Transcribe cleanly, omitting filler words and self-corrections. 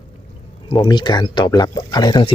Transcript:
บ่มีการตอบรับอะไรทั้งสิ้น